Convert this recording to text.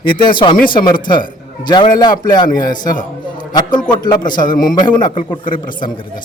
इथे स्वामी समर्थ ज्या वेळेला आपल्या अनुयायासह अक्कलकोटला प्रसाद, मुंबईहून अक्कलकोटकडे प्रस्थान करीत असतात.